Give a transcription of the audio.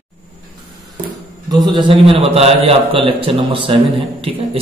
दोस्तों जैसा कि मैंने बताया ये आपका लेक्चर नंबर 7 है, ठीक है।